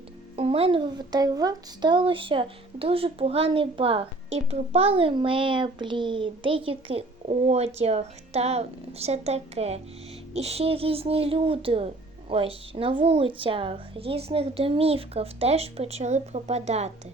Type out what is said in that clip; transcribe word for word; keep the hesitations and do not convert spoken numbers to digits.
У мене в Avatar World сталося дуже поганий баг. І пропали меблі, деякий одяг та все таке. І ще різні люди ось на вулицях, різних домівках теж почали пропадати.